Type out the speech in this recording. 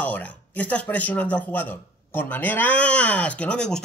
Hora. Y estás presionando al jugador con maneras que no me gustan.